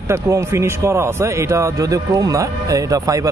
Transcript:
একটা Chrome finish করা আছে, এটা যদিও ক্রোম না, এটা ফাইবার।